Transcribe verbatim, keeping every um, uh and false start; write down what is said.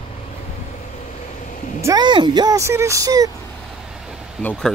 Damn, y'all see this shit? No curse.